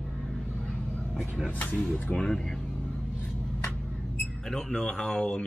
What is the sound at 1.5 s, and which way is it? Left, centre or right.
Speech, left.